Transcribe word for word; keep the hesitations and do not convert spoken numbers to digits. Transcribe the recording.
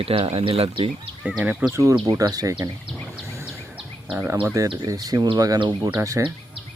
এটা নীলাদ্রি, এখানে প্রচুর বুট আসে এখানে। আর আমাদের শিমুল বাগানেও বুট আসে।